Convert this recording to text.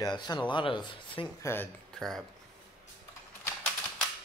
I found a lot of ThinkPad crap.